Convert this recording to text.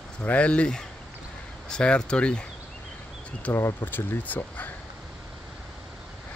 Torelli, Sertori, tutta la Val Porcellizzo.